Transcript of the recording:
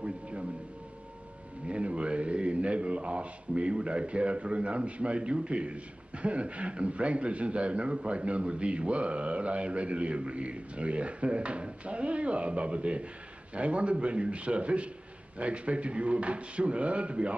With Germany. Anyway, Neville asked me would I care to renounce my duties. And frankly, since I've never quite known what these were, I readily agreed. Oh, yeah. There you are, Bobbity. I wondered when you'd surfaced. I expected you a bit sooner, to be honest.